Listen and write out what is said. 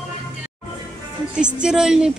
Это стиральный.